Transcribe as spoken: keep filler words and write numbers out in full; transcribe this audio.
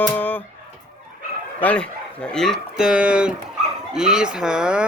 빨리. 자, 일 등, 이, 삼.